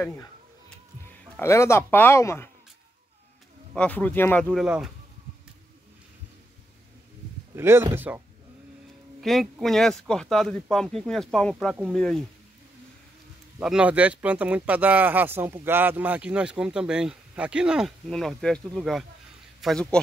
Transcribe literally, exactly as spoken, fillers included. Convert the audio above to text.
Galera da palma. Ó a frutinha madura lá, ó. Beleza, pessoal? Quem conhece cortado de palma, quem conhece palma pra comer aí? Lá no Nordeste planta muito pra dar ração pro gado, mas aqui nós comemos também. Aqui não, no Nordeste, todo lugar. Faz o cortado.